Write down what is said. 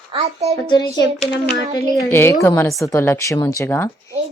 అతను చెప్పిన మాటలు ఏక మనస్సుతో లక్ష్యముంచగా.